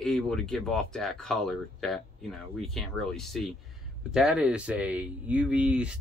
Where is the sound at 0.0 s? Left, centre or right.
Centre.